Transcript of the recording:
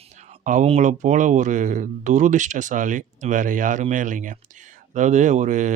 அவங்கள போல் ஒரு துரதிர்ஷ்டசாலி வேறு யாருமே இல்லைங்க. அதாவது ஒரு.